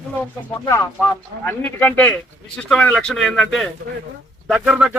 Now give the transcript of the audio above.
మొన్న మా అన్నిటికంటే విశిష్టమైన లక్షణం ఏంటంటే దగ్గర దగ్గర.